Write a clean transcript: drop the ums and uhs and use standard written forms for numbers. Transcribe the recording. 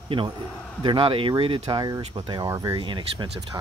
You know, they're not A-rated tires, but they are very inexpensive tires.